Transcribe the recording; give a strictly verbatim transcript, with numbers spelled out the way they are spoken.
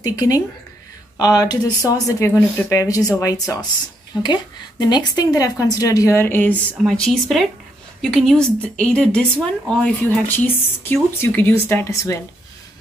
Thickening uh, to the sauce that we're going to prepare, which is a white sauce. Okay, the next thing that I've considered here is my cheese spread. You can use th- either this one, or if you have cheese cubes, you could use that as well.